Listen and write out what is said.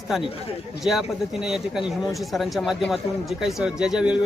स्थानी ज्या पद्धतीने या ठिकाणी हिमांशी सरांच्या माध्यमातून जे काही ज्या ज्या वेळोवेळी.